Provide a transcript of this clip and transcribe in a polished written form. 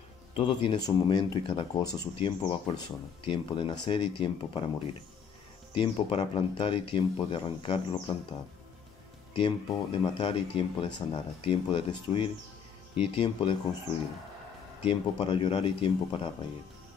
Todo tiene su momento y cada cosa su tiempo bajo el sol, tiempo de nacer y tiempo para morir, tiempo para plantar y tiempo de arrancar lo plantado, tiempo de matar y tiempo de sanar, tiempo de destruir y tiempo de construir, tiempo para llorar y tiempo para reír.